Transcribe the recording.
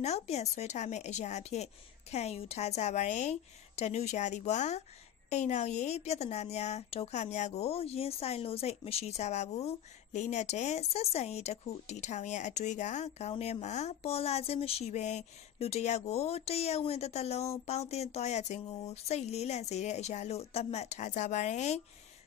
နောက်ပြန်ဆွဲထားမယ့်အရာအဖြစ်ခံယူထားကြပါတယ်။ဓနုရာသီဖွားအိမ်ထောင်ရေးပြဿနာများဒုက္ခများကိုရင်ဆိုင်လိုစိတ်မရှိကြပါဘူး။လေးနက်တဲ့ဆက်ဆံရေးတစ်ခုတည်ထောင်ရန်အတွေးကခေါင်းထဲမှာပေါ်လာခြင်းမရှိဘဲလူတစ်ယောက်ကိုတရားဝင်တစ်သက်လုံးပေါင်းသင်းသွားရခြင်းကိုစိတ်လေးလံစေတဲ့အရာလို့သတ်မှတ်ထားကြပါတယ်။